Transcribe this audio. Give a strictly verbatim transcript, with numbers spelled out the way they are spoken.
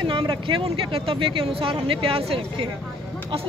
नाम रखे हैं वो उनके कर्तव्य के अनुसार हमने प्यार से रखे हैं।